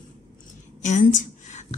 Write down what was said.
And.